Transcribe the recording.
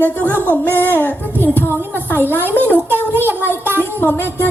แล้วเจ้าค่ะหม่อมแม่ พระพินทองนี่มาใส่ร้ายแม่หนูแก้วได้อย่างไรกัน นี่หม่อมแม่เจ้า